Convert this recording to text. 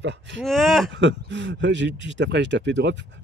Pas. Juste après, j'ai tapé drop.